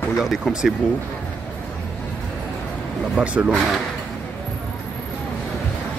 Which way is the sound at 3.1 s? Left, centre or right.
Centre.